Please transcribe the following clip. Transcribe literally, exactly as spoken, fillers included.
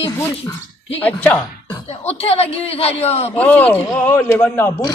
बुरशी ठीक है। अच्छा। ते उत्थे लगी हुई सारी ओ बुरशी। ओ लेवन्ना।